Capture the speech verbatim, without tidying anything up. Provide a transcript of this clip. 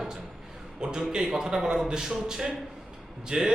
বলছেন। অর্জুনকে এই কথাটা বলার উদ্দেশ্য হচ্ছে যে।